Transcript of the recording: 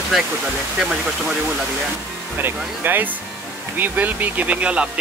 Track करताले, ते म्हाजे कस्टमर येवंक लागले. Correct. Guys, we will be giving you all updates.